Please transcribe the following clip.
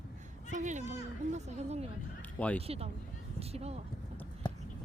성일님 방금 혼났어, 현성님한테. Why? 길다고. 길어.